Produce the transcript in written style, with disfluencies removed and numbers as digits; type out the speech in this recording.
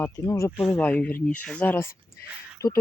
Ну, вже поливаю, вірніше. Зараз тут.